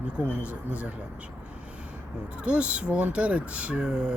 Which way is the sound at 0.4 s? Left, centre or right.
Right.